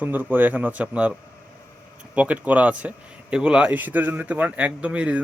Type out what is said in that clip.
সুন্দর করে এখানে হচ্ছে আপনার পকেট করা আছে। এগুলা এই শীতের জন্য নিতে পারেন, একদমই।